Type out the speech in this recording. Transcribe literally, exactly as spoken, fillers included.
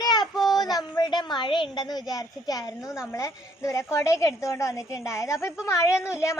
അപ്പോൾ നമ്മുടെ മഴ ഉണ്ടെന്ന് വിചാരിച്ചിട്ടായിരുന്നു നമ്മൾ എന്താ പറയുക, കുടയൊക്കെ എടുത്തുകൊണ്ട് വന്നിട്ടുണ്ടായത്. അപ്പോൾ ഇപ്പോൾ മഴയൊന്നുമില്ല.